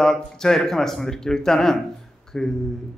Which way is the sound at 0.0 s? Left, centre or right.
Centre.